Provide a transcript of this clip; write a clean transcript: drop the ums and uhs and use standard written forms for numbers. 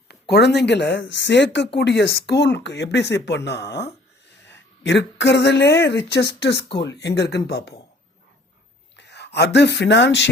குழந்தைங்களை சேர்க்கக்கூடிய ஸ்கூலுக்கு எப்படி சேர்ப்போம்னா, இருக்கிறதுலே ரிச்சஸ்ட் ஸ்கூல் எங்கே இருக்குன்னு பார்ப்போம். அது ஃபினான்ஷியல்.